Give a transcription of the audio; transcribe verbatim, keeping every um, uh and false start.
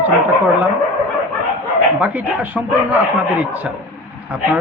আলোচনাটা করলাম, বাকিটা সম্পূর্ণ আপনাদের ইচ্ছা। আপনারা।